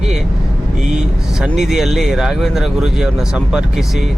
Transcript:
ಈ ಸನ್ನಿಧಿಯಲ್ಲಿ ರಾಘವೇಂದ್ರ ಗುರೂಜಿಯವ್ರನ್ನ ಸಂಪರ್ಕಿಸಿ.